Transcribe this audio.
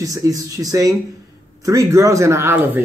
She's saying three girls and an aloe.